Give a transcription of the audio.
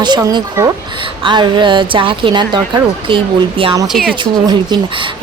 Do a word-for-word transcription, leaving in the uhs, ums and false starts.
সঙ্গে ঘোর, আর যা কেনার দরকার ওকেই বলবি, আমাকে কিছু বলবি না।